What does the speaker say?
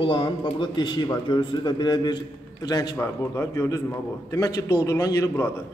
Olan, bax burada deşik var, görürsünüz və belə bir rəng var burada, gördünüzmü bu? Demək ki, doldurulan yeri buradır.